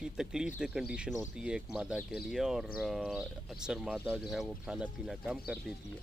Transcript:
तकलीफ़ दह कंडीशन होती है एक मादा के लिए और अक्सर मादा जो है वो खाना पीना कम कर देती है।